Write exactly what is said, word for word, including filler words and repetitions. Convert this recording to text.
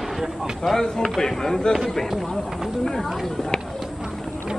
咱从北门，这是北门。